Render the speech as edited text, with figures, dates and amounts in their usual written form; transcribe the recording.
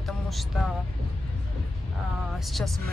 Потому что сейчас мы